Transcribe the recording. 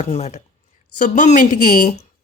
అన్నమాట. సుబ్బమ్మ ఇంటికి.